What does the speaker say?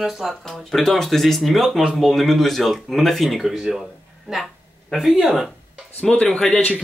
Сладко очень. При том, что здесь не мед, можно было на меду сделать. Мы на финиках сделали. Да. Офигенно. Смотрим «Ходячих